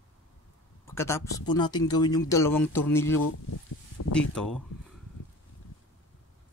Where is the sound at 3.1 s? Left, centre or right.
Left.